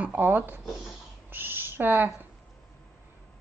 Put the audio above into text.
Od 3.